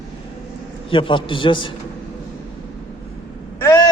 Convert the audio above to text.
Ya patlayacağız.